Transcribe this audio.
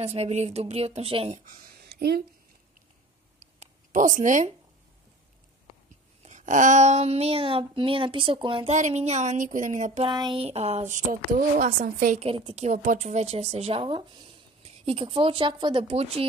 Не сме били в добри отношения. И после ми е написал коментар и ми няма никой да ми направи, защото аз съм фейкър и такива, почва вече да се жалва. И какво очаква да получи?